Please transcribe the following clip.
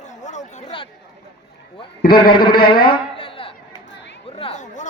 இதற்கு அடுத்தபடியாக.